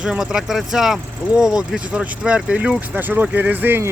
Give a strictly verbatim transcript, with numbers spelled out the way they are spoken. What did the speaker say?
Тракторця Ловол двісті сорок чотири люкс на широкій резині.